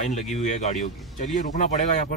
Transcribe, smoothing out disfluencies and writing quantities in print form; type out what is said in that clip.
Line लगी हुई है गाड़ियों की। चलिए रुकना पड़ेगा यहाँ पर।